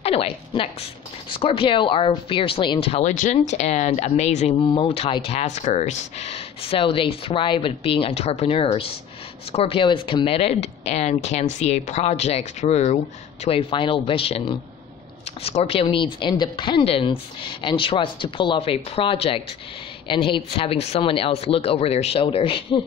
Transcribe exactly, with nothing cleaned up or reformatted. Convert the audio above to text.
Anyway, next. Scorpio are fiercely intelligent and amazing multitaskers, so they thrive at being entrepreneurs. Scorpio is committed and can see a project through to a final vision. Scorpio needs independence and trust to pull off a project and hates having someone else look over their shoulder.